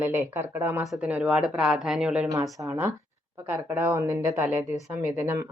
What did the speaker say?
അല്ലേ? കർക്കിടക മാസത്തിന് ഒരുപാട് പ്രാധാന്യമുള്ളൊരു മാസമാണ്. അപ്പോൾ കർക്കിടകം ഒന്നിന്റെ തലേ ദിവസം മിഥുനം.